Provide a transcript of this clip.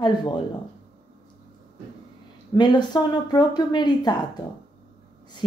Al volo. Me lo sono proprio meritato. Si.